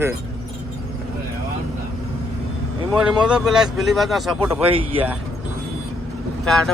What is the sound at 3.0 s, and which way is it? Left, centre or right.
Speech, centre.